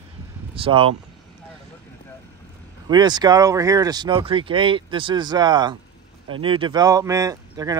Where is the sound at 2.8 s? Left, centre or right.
Centre.